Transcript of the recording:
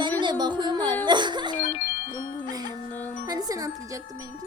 Ben de bakıyorum hala. Hani sen atlayacaktın benimki.